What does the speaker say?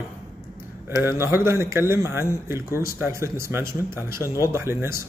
النهارده هنتكلم عن الكورس بتاع ال fitness management علشان نوضح للناس.